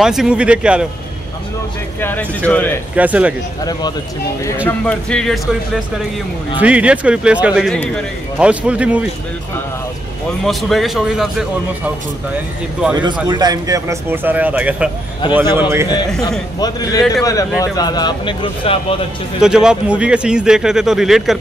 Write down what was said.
कौन सी मूवी देख के आ रहे हो? हम लोग देख के आ रहे हैं छिछोरे। कैसे लगे? अरे बहुत अच्छी मूवी है। एक नंबर, 3 इडियट्स को रिप्लेस करेगी ये मूवी। 3 इडियट्स को रिप्लेस कर देगी मूवी। हाउसफुल थी मूवी? बिल्कुल, ऑलमोस्ट सुबह के शो के हिसाब से ऑलमोस्ट हाउसफुल था, यानी एक दो आगे तो स्कूल टाइम के अपना स्पोर्ट्स सारा याद आ गया था, वॉलीबॉल वगैरह। बहुत रिलेटेबल है, बहुत ज्यादा अपने ग्रुप से आप बहुत अच्छे से। तो जब आप मूवी के सीन्स देख रहे थे तो रिलेट कर